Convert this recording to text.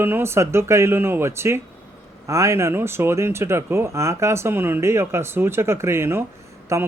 సద్దూకయ్యులును వచ్చి ఆయనను శోధించుటకు ఆకాశము నుండి ఒక సూచక క్రియను తమ.